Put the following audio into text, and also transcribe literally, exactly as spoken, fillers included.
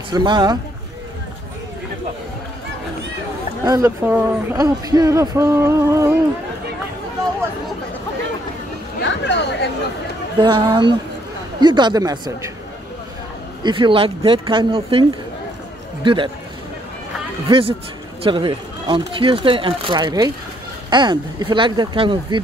מצלמה. I look for, oh, beautiful. Then you got the message. If you like that kind of thing, do that. Visit Tel Aviv on Tuesday and Friday. And if you like that kind of video,